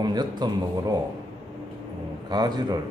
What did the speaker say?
옅은 먹으로 가지를.